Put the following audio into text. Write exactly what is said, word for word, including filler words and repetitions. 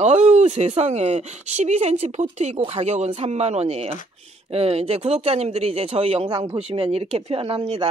어휴, 세상에. 십이 센티미터 포트이고 가격은 삼만 원이에요. 예, 이제 구독자님들이 이제 저희 영상 보시면 이렇게 표현합니다.